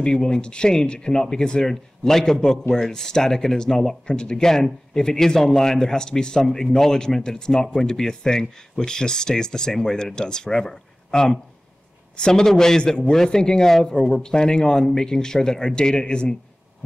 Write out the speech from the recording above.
Be willing to change. It cannot be considered like a book where it is static and is not printed again. If it is online, there has to be some acknowledgement that it's not going to be a thing which just stays the same way that it does forever. Some of the ways that we're thinking of or we're planning on making sure that our data isn't